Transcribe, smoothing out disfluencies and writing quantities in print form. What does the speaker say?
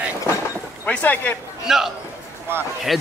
What do you say, Gabe? No. Come on. Heads.